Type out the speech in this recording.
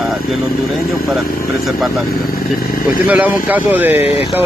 Del hondureño para preservar la vida. Sí. Usted me hablaba un caso de Estados